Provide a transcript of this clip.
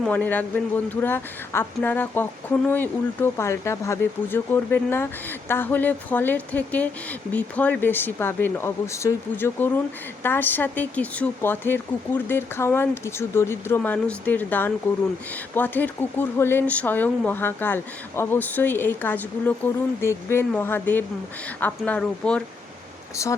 মনে রাখবেন বন্ধুরা, আপনারা কখনোই উল্টো পাল্টাভাবে পুজো করবেন না, তাহলে ফলের থেকে বিফল বেশি পাবেন। অবশ্যই পুজো করুন, তার সাথে কিছু পথের কুকুরদের খাওয়ান, কিছু দরিদ্র মানুষদের দান করুন। পথের কুকুর হলেন স্বয়ং মহাকাল। অবশ্যই এই কাজগুলো করুন, দেখবেন মহাদেব আপনার ওপর।